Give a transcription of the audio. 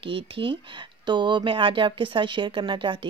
की थी, तो मैं आज आपके साथ शेयर करना चाहती।